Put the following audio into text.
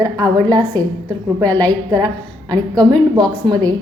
जर आवडला असेल तर कृपया लाईक करा आणि कमेंट बॉक्समध्ये.